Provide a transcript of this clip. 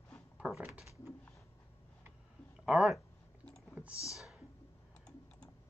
Perfect. All right. Let's.